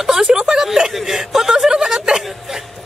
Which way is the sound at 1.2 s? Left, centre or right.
Centre.